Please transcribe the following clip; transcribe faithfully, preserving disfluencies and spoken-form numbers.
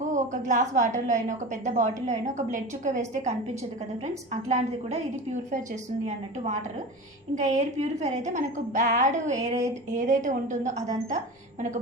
ఒక గ్లాస్ వాటర్లో అయినా, ఒక పెద్ద బాటిల్లో అయినా ఒక బ్లడ్ చుక్క వేస్తే కనిపించదు కదా ఫ్రెండ్స్, అట్లాంటిది కూడా ఇది ప్యూరిఫై చేస్తుంది అన్నట్టు వాటర్. ఇంకా ఎయిర్ ప్యూరిఫైర్ అయితే మనకు బ్యాడ్ ఎయిర్ ఏదైతే ఉంటుందో అదంతా మనకు.